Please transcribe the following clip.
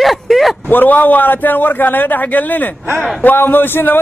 War waa waalateen, warkaa naga dhex gelinine, waa mooshin.